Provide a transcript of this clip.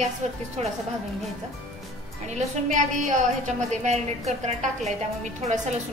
गॅसवरतीच थोडासा भाजून घ्यायचा. आणि लसूण मी आधी ह्याच्यामध्ये मॅरिनेट करताना टाकलाय, त्यामुळे मी थोडासा लसूण.